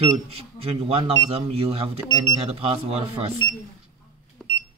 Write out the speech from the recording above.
To change one of them, you have to enter the password first.